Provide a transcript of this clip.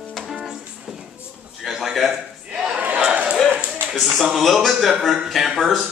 You guys like that? Yeah. This is something a little bit different, campers.